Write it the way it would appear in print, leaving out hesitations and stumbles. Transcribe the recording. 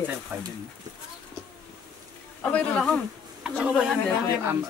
अब यो त।